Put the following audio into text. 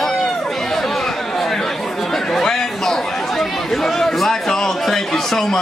I'd like to all thank you so much.